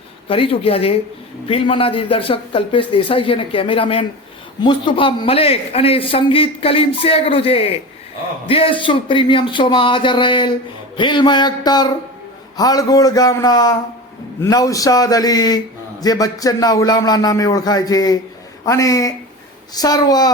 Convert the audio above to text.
કરી ચૂક્યા છે. ફિલ્મના દિગ્દર્શક કલ્પેશ દેસાઈ છે અને કેમેરામેન મુસ્તફા મલેક અને સંગીત કલીમ શેખનું છે. દેશ પ્રીમિયમ શોમાં હાજર રહેલ ફિલ્મ એક્ટર હળગોળ ગામના નૌશાદ અલી, જે બચ્ચનના હુલામણા નામે ઓળખાય છે અને સર્વ.